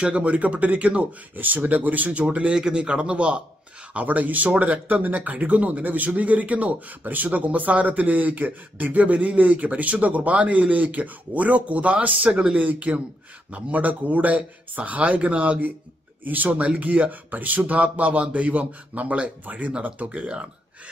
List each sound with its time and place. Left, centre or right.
0.0 s speech: right
1.3 s speech: right
2.5 s speech: centre